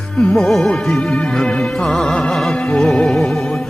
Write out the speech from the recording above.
못 잊는다고.